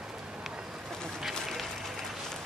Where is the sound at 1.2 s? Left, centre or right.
Centre.